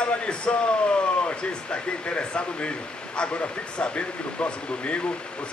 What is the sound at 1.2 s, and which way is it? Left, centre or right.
Speech, left.